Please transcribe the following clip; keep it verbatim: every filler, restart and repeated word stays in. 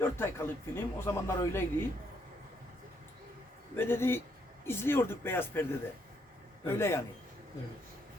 Dört dakikalık film, o zamanlar öyleydi. Ve dedi izliyorduk beyaz perdede. Öyle yani. Evet.